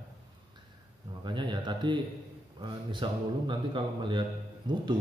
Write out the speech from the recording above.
Nah, makanya ya tadi Nisaul Ulum nanti kalau melihat mutu.